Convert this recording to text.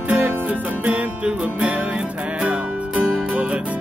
Texas, I've been through a million towns. Well, let's